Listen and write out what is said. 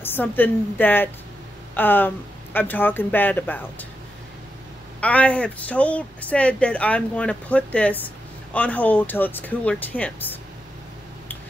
Something that I'm talking bad about. I have said that I'm going to put this on hold till it's cooler temps.